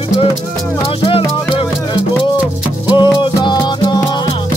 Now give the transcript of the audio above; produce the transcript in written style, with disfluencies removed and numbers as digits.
Mache laverite. Ozana.